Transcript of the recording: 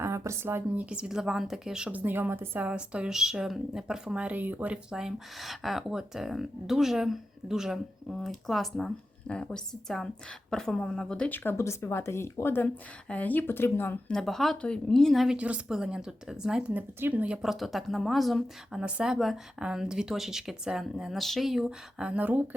Присилають мені якісь відливантики, щоб знайомитися з тою ж парфумерією Oriflame. От, дуже дуже класна ось ця парфумована водичка, буду співати їй оди. Їй потрібно небагато, мені навіть розпилення тут, знаєте, не потрібно. Я просто так намазом на себе, дві точечки — це на шию, на руки.